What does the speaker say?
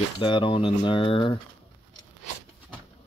Get that on in there.